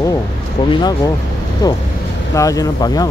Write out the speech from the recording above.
고민하고 또 나아지는 방향.